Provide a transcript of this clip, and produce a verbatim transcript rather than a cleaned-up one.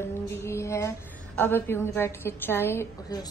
बन गई है। अब मैं पीऊँगी बैठ के चाय। फिर।